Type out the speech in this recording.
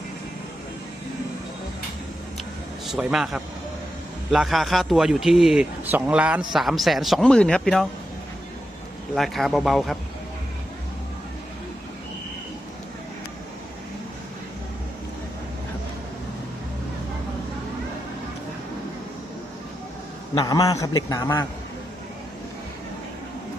สวยมากครับ ราคาค่าตัวอยู่ที่2,320,000ครับพี่น้อง ราคาเบาๆครับ หนามากครับเหล็กหนามาก